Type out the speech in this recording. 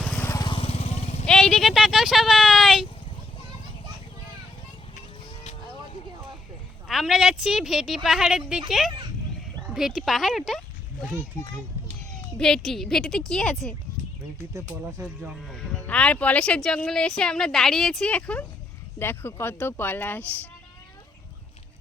এইদিকে তাকাও সবাই। আমরা যাচ্ছি ভেটি পাহাড়ের দিকে। ভেটি পাহাড় ওটা? ভেটি। ভেটিতে কি আছে? ভেটিতে পলাশের জঙ্গল। আর পলাশের জঙ্গলে এসে আমরা দাঁড়িয়েছি এখন। দেখো কত পলাশ।